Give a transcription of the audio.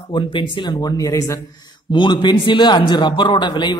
One pencil and one eraser. மூணு pencil அஞ்சு ரப்பரோட விலை.